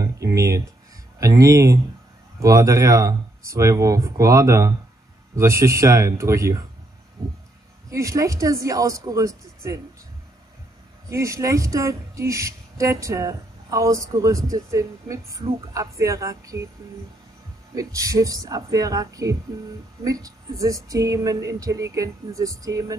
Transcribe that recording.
Имеет. Они благодаря своего вклада защищают других. Je schlechter sie ausgerüstet sind, je schlechter die Städte ausgerüstet sind mit Flugabwehrraketen, mit Schiffsabwehrraketen, mit Systemen, intelligenten Systemen.